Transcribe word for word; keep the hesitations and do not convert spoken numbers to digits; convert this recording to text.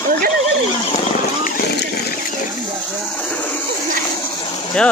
Yo.